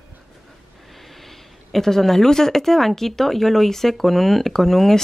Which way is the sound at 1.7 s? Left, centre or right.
Centre.